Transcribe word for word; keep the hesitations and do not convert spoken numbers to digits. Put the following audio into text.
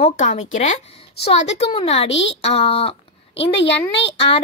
காமிக்கிறேன். ஸோ அதுக்கு முன்னாடி இந்த என்ஐஆர்.